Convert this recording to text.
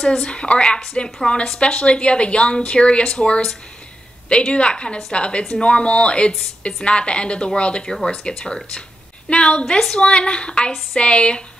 Horses are accident prone, especially if you have a young, curious horse. They do that kind of stuff. It's normal. It's not the end of the world if your horse gets hurt. Now this one I say